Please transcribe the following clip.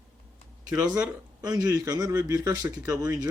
Kirazlar önce yıkanır ve birkaç dakika boyunca